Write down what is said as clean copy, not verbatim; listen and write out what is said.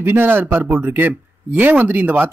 வின்னரா இருப்பார் போல் இருக்கே. ஏன் வந்துட்டு இந்த வார்த்தை?